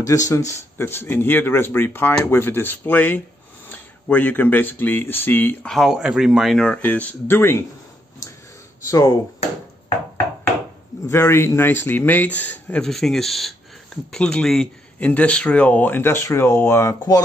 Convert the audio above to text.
Distance, that's in here, the Raspberry Pi with a display where you can basically see how every miner is doing. So very nicely made. Everything is completely industrial quality.